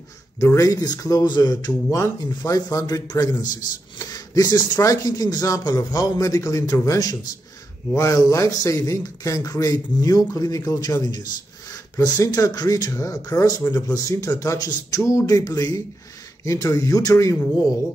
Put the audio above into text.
The rate is closer to 1 in 500 pregnancies. This is a striking example of how medical interventions, while life-saving, can create new clinical challenges. Placenta accreta occurs when the placenta touches too deeply into a uterine wall.